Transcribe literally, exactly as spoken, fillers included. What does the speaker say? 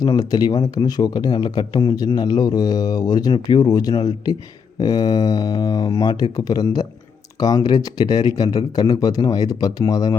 நல்ல தெளிவான கன்று, ஷோ காட்டி நல்ல கட்ட மூஞ்சின்னு நல்ல ஒரு original pure originality மாட்டிற்கு பிறந்த காங்கிரேஜ் கிடாரி கன்று. கண்ணுக்கு பார்த்தீங்கன்னா வயது பத்து மாதங்கள்.